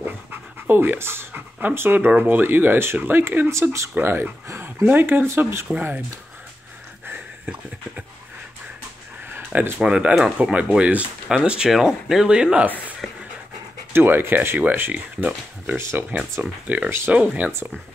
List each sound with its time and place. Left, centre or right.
0.0 s dog: right
2.0 s speech: right
3.9 s speech: right
4.8 s speech: right
5.7 s speech: right
9.3 s a sound: right
9.8 s speech: centre
13.9 s speech: right
16.6 s speech: right